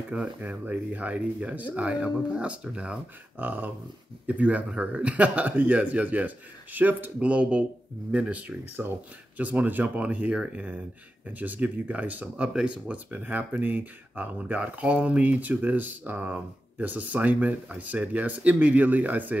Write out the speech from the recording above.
And Lady Heidi. Yes, I am a pastor now, if you haven't heard. Yes, yes, yes. Shift Global Ministry. So just want to jump on here and just give you guys some updates of what's been happening. When God called me to this assignment, I said yes immediately. I said